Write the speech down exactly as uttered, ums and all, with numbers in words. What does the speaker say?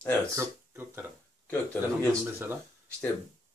Evet. Kök, kök tarafı. Kök tarafı gelişti. Mesela. İşte.